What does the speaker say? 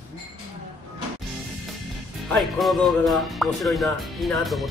はい、この動画が面白いな、いいなと思っ